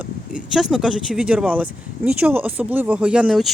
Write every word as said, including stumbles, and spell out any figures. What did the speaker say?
Чесно кажучи, відірвалась. Нічого особливого я не очікувала.